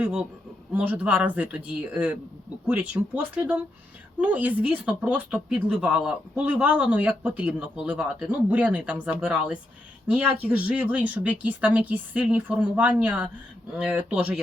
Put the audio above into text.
Може, два рази тоді курячим послідом. Ну і, звісно, просто підливала, поливала, ну, як потрібно поливати. Ну, буряни там забирались. Ніяких живлень, щоб якісь там сильні формування, теж.